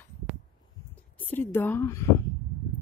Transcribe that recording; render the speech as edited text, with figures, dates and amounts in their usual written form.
Среда.